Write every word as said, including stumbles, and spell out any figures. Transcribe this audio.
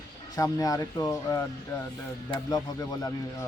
সামনে আরেকটু ডেভেলপ হবে বলে আমি।